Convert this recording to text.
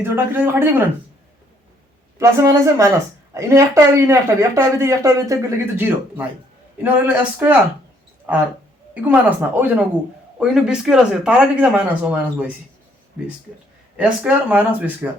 দুটা কি কাটি যাবে না? প্লাসে মাইনাসে মাইনাস। ইনো একটা এবি, ইনো একটা বি, একটা এবি থেকে একটা এবি গেলে কিন্তু জিরো নাই। ইনো হইলো এ স্কোয়ার আর ইকু মাইনাস না, ওই যেন ওগু ওই ইনো বি স্কোয়ার আছে, তার আগে কিতা minus, O minus বইছি, B square, A square minus B square.